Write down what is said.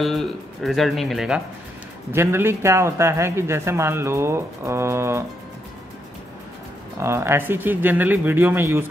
Result नहीं मिलेगा। Generally क्या होता है कि जैसे मान लो ऐसी चीज़ जनरली वीडियो में यूज़।